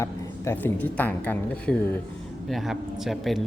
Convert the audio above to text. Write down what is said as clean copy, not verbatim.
แต่สิ่งที่ต่างกันก็คือเนี่ยครับจะเป็น